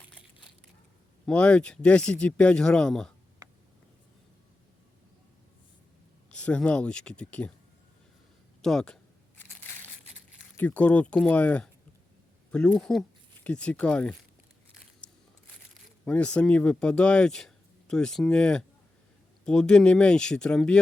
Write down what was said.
Мають 10,5 грама. Сигналочки такі. Так. Такі коротку має плюху, такі цікаві. Вони самі випадають, тобто не плоди не менші трамбє.